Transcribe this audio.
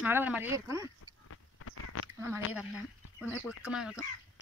மழை வர மாதிரியே இருக்கும், ஆனால் மழையே வரல. ஒரு மாதிரி புழுக்கமாக இருக்கும்.